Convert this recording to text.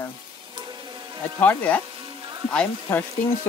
I thought that I am thirsting.